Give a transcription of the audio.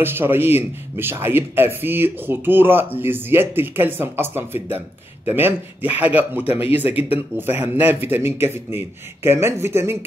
الشرايين، مش هيبقى فيه خطورة لزيادة الكالسيوم أصلا في الدم. تمام، دي حاجة متميزة جدا وفهمناها في فيتامين كاف 2. كمان فيتامين.